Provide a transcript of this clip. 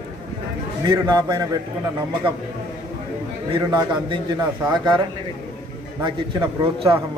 మీరు నా పైన పెట్టుకున్న నమ్మకం, మీరు నాకు అందించిన సహకారం, నాకు ఇచ్చిన ప్రోత్సాహం.